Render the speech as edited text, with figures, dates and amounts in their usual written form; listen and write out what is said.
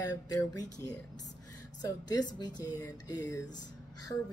Have their weekends. So this weekend is her.